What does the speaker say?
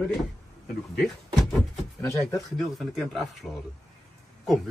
Dicht. Dan doe ik hem dicht. En dan zeg ik dat gedeelte van de camper afgesloten. Kom, nu.